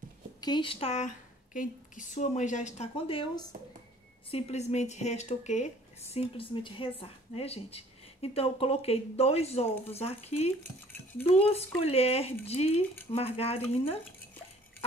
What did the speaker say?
Que sua mãe já está com Deus, simplesmente resta o quê? Simplesmente rezar, né, gente? Então, eu coloquei 2 ovos aqui, 2 colheres de margarina.